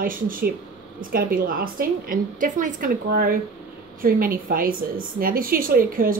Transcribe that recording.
Relationship is going to be lasting, and definitely it's going to grow through many phases. Now, this usually occurs